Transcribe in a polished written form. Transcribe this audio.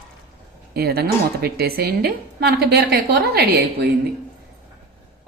ఈ విధంగా మూత పెట్టేసేయండి. మనకి బీరకాయ కూర రెడీ అయిపోయింది.